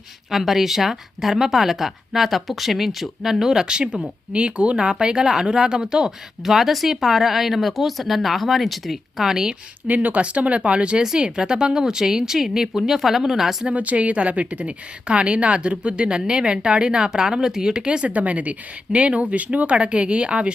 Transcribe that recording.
అంబరీష, ధర్మపాలక, నా తప్పు క్షమించు, నన్ను రక్షింపుము. నీకు నాపై గల అనురాగముతో ద్వాదశి పారాయణముకు నన్ను ఆహ్వానించితివి. కానీ నిన్ను కష్టముల పాలు చేసి వ్రతభంగము చేయించి నీ పుణ్యఫలమును నాశనము చేయి తలపెట్టితిని. కానీ నా దుర్బుద్ధి నన్నే వెంటాడి నా ప్రాణములు తీయుటకే సిద్ధమైనది. నేను విష్ణువు కడకేగి ఆ